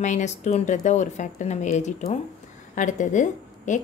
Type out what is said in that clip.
Minus 2ன்றது தான் ஒரு factor நம்ம எழுதிட்டோம். அடுத்தது x.